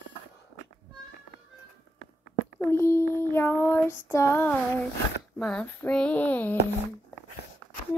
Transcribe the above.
We are stars, my friend.